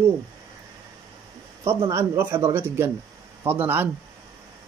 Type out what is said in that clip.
يوم، فضلا عن رفع درجات الجنة، فضلا عن.